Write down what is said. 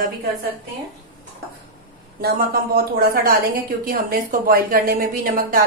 भी कर सकते हैं। नमक हम बहुत थोड़ा सा डालेंगे क्योंकि हमने इसको बॉईल करने में भी नमक डाला।